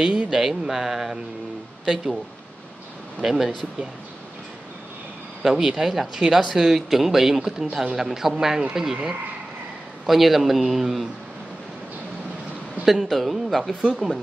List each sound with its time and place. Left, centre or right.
0.0 s speech: centre
3.2 s speech: centre
5.4 s speech: centre
10.0 s a man's voice: centre
12.8 s a man's voice: centre